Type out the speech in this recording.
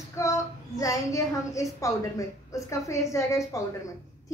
उसको जाएंगे हम इस पाउडर में, उसका फेस जाएगा इस पाउडर में।